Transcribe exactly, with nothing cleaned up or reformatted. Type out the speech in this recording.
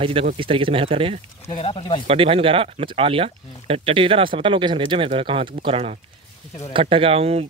भाई जी देखो किस तरीके से मेहनत कर रहे हैं। प्रदीप भाई ने कह रहा मैं आ लिया टटी इधर रास्ता पता, लोकेशन भेजो मेरे तो कहाँ बुक कराना। खट्टा का हूँ।